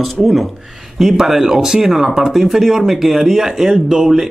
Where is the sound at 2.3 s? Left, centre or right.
Centre.